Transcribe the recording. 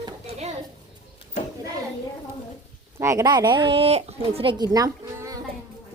ได้ก็ได้เด้ยังสิได้กินน้ำ